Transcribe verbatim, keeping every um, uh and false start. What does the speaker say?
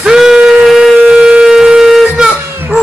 King.